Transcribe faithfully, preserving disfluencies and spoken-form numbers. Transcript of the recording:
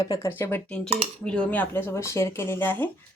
प्रकारच्या बट्टींचे व्हिडिओ मी आपल्यासोबत शेअर केलेले आहे.